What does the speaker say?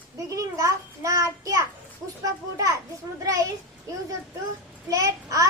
Beginning of Natya Pushpaputa. This mudra is used to plait or